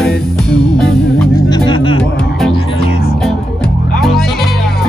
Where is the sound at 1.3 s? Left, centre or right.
Centre.